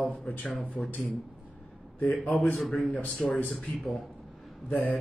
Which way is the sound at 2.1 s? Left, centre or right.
Left.